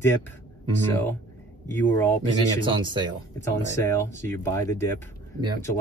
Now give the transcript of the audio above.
Dip. So you were all positioned. Meaning it's on sale. It's on sale. So you buy the dip. Yeah.